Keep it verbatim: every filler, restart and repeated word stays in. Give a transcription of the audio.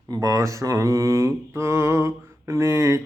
বসন্ত।